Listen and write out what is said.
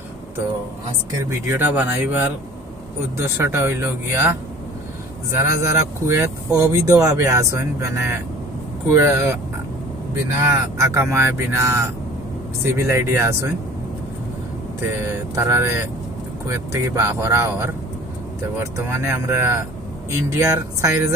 তো আজকের ভিডিওটা বানাইবার উদ্দেশ্যটা অইলো গিয়া, যারা যারা কুয়েত অবৈধভাবে আছইন, মানে বিনা আকামায়, বিনা সিভিল আইডি আছইন, তে তারারে কুয়েত থাকি বার করা অর। তে বর্তমানে আমরা ইন্ডিয়ার 4000